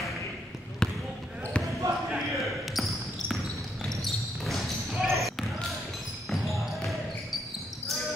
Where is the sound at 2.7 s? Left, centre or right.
Centre.